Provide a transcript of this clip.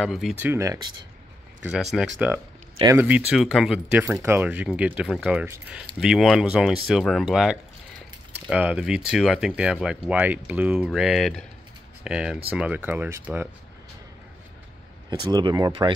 Grab a V2 next, because that's next up. And the V2 comes with different colors. You can get different colors. V1 was only silver and black. The V2, I think they have like white, blue, red, and some other colors, but it's a little bit more pricey.